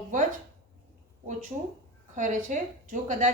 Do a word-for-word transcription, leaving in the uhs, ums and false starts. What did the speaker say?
જ ઓછું ખરે છે. જો કદાચ.